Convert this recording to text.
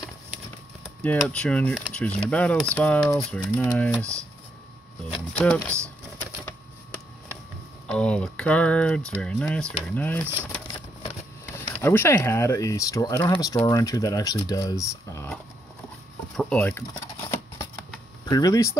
Yeah, choosing your battle styles, very nice. Building tips. All the cards, very nice, very nice. I wish I had a store. I don't have a store around here that actually does like pre-release.